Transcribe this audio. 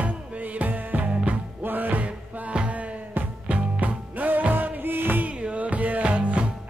Baby, 1 in 5. No one here gets.